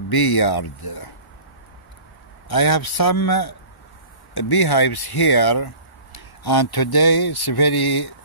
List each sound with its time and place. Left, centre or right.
0.1 s speech: left
2.5 s speech: left